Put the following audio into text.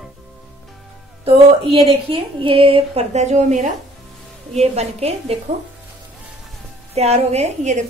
तो ये देखिए, ये पर्दा जो है मेरा ये बनके देखो तैयार हो गए। ये देखो।